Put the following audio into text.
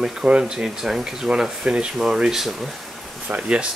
My quarantine tank is one I've finished more recently. In fact, yesterday.